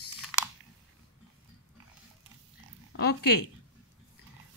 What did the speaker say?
Okay.